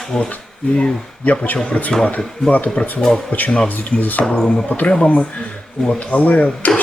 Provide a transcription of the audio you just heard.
От, і я почав працювати. Багато працював, починав з дітьми з особливими потребами. От, але